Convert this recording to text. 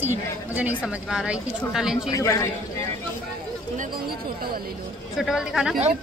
मुझे नहीं समझ में आ रहा है कि छोटा लेना चाहिए कि बड़ा लेना। मैं कहूँगी छोटा वाले लो। छोटा वाला दिखाना।